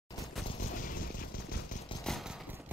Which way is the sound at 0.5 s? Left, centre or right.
Left.